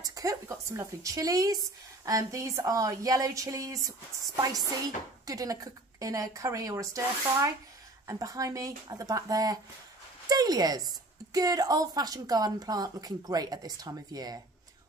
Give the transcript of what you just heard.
To cook, we've got some lovely chilies. These are yellow chilies, spicy, good in a curry or a stir fry. And behind me, at the back there, dahlias. Good old-fashioned garden plant, looking great at this time of year.